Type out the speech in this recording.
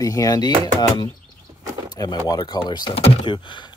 Handy. I have my watercolor stuff there too.